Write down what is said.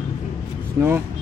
Snow.